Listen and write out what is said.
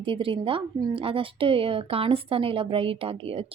ಇದ್ದಿದ್ದರಿಂದ ಅದಷ್ಟು ಕಾಣಿಸ್ತಾನೆ ಇಲ್ಲ ಬ್ರೈಟಾಗಿ.